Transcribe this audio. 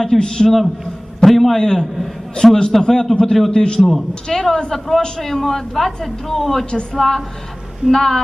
Снятівщина приймає цю естафету патріотичну. Щиро запрошуємо 22 числа на